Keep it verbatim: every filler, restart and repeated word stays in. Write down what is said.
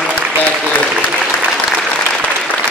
That day.